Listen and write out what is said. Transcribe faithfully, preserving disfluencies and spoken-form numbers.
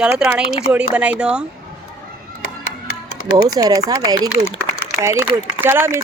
ચલો, ત્રણેયની જોડી બનાવી દો. બહુ સરસ. હા, very good, very good. ચલો.